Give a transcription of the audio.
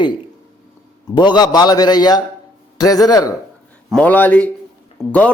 Bhoga Balaveeraiah, treasurer Moulali.